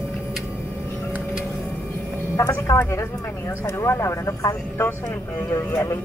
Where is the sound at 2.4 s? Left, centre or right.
Left.